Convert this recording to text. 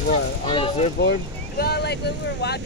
What, on the surfboard? Well, like when we were walking.